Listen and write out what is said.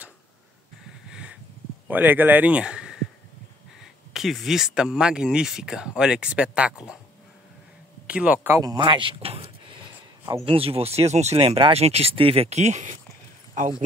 Olha aí, galerinha. Que vista magnífica. Olha que espetáculo. Que local mágico. Alguns de vocês vão se lembrar, a gente esteve aqui.